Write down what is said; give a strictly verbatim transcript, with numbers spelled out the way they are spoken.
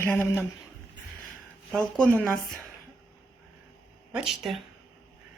Глянемо на балкон у нас, бачите?